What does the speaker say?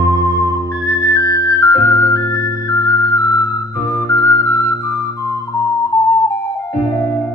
(no speech)